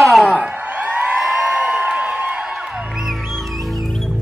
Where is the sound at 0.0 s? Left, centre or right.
Centre.